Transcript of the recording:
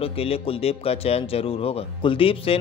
के लिए कुलदीप का चयन जरूर होगा। कुलदीप सेन।